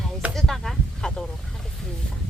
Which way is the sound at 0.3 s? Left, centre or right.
Centre.